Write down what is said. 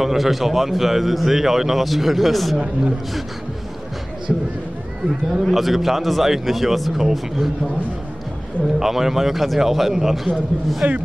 Kommt natürlich drauf an, vielleicht sehe ich ja heute noch was Schönes. Also geplant ist es eigentlich nicht, hier was zu kaufen. Aber meine Meinung kann sich ja auch ändern. Ey.